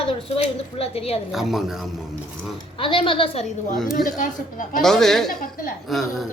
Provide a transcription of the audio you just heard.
அதோட சுவை வந்து ஃபுல்லாக தெரியாது இல்லையா? ஆமாங்க, ஆமாம் ஆமாம். அதே மாதிரி தான் சார் இதுவும். அதனோட கான்செப்ட் தான். அதாவது எண்ணெய் பத்தல.